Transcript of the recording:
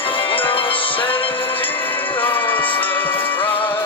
No safety or surprise.